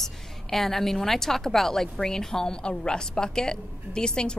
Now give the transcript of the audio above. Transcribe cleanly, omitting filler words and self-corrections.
And I mean, when I talk about like bringing home a rust bucket, these things were